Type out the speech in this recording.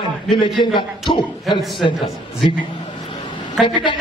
Nimejenga two health centers ziko katika.